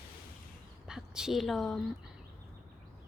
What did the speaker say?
ผักชีล้อม